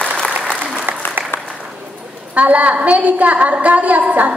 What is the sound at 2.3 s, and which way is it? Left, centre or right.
A woman's voice, right.